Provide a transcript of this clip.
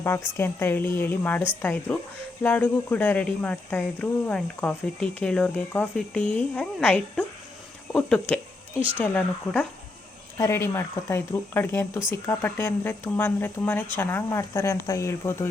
ಬಾಕ್ಸ್ಗೆ ಅಂತ ಹೇಳಿ ಹೇಳಿ ಮಾಡಿಸ್ತಾಯಿದ್ರು. ಲಾಡುಗೂ ಕೂಡ ರೆಡಿ ಮಾಡ್ತಾಯಿದ್ರು. And coffee tea ಕೇಳೋರಿಗೆ coffee tea and night ಊಟಕ್ಕೆ ಇಷ್ಟೆಲ್ಲನೂ ಕೂಡ ರೆಡಿ ಮಾಡ್ಕೋತಾಯಿದ್ರು. ಅಡುಗೆ ಅಂತೂ ಸಿಕ್ಕಾಪಟ್ಟೆ ಅಂದರೆ ತುಂಬ ಅಂದರೆ ತುಂಬಾ ಚೆನ್ನಾಗಿ ಮಾಡ್ತಾರೆ ಅಂತ ಹೇಳ್ಬೋದು.